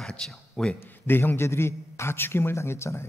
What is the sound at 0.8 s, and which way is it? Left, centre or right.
A man's voice, left.